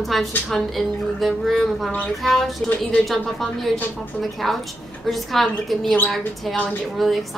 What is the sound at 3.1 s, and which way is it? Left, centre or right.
A woman's voice, centre.